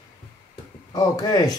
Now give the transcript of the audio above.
Okay,